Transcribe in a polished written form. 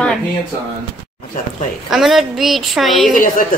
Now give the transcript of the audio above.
My pants on. What's on the plate? I'm gonna be trying. You can just let the